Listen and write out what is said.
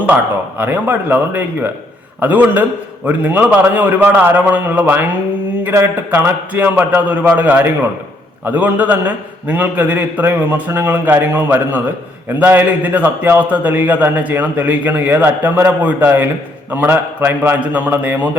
അതുകൊണ്ടാട്ടോ, അറിയാൻ പാടില്ല, അതുകൊണ്ടേക്കുക. അതുകൊണ്ട് നിങ്ങൾ പറഞ്ഞ ഒരുപാട് ആരോപണങ്ങളിൽ ഭയങ്കരമായിട്ട് കണക്ട് ചെയ്യാൻ പറ്റാത്ത ഒരുപാട് കാര്യങ്ങളുണ്ട്. അതുകൊണ്ട് തന്നെ നിങ്ങൾക്കെതിരെ ഇത്രയും വിമർശനങ്ങളും കാര്യങ്ങളും വരുന്നത്. എന്തായാലും ഇതിന്റെ സത്യാവസ്ഥ തെളിയുക തന്നെ ചെയ്യണം, തെളിയിക്കണം. ഏത് അറ്റം വരെ പോയിട്ടായാലും നമ്മുടെ ക്രൈംബ്രാഞ്ചും നമ്മുടെ നിയമവും.